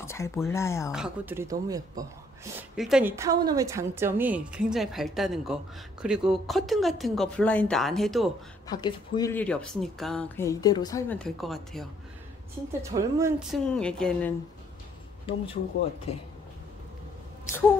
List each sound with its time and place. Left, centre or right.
0.0 s speech: centre
0.9 s a woman's voice: centre
8.6 s speech: centre
12.9 s a woman's voice: centre
16.1 s speech: left